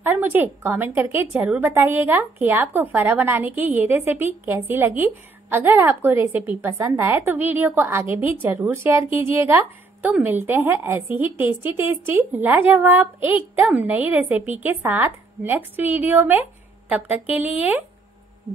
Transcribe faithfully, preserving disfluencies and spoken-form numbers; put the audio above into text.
और मुझे कमेंट करके जरूर बताइएगा कि आपको फरा बनाने की ये रेसिपी कैसी लगी। अगर आपको रेसिपी पसंद आए तो वीडियो को आगे भी जरूर शेयर कीजिएगा। तो मिलते हैं ऐसी ही टेस्टी टेस्टी लाजवाब एकदम नई रेसिपी के साथ नेक्स्ट वीडियो में। तब तक के लिए।